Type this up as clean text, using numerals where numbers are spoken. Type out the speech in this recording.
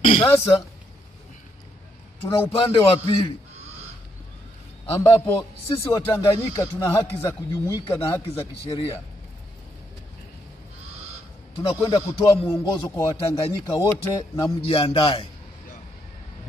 Sasa tuna upande wa pili ambapo sisi Watanganyika tuna haki za kujumuika na haki za kisheria. Tunakwenda kutoa mwongozo kwa Watanganyika wote na mjiandae.